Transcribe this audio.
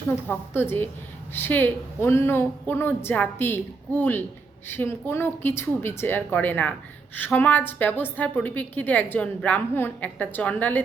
ভক্ত যে সে অন্য কোনো জাতি, কুল, সে কোনো কিছু বিচার করে না। সমাজ ব্যবস্থার পরিপ্রেক্ষিতে একজন ব্রাহ্মণ একটা চণ্ডালের।